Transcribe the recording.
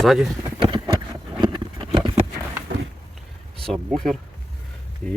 Сзади сабвуфер.